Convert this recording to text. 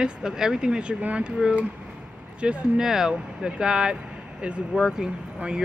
Of everything that you're going through, just know that God is working on your